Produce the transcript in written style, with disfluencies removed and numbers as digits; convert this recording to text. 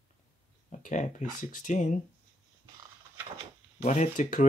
Okay, page 16. What had the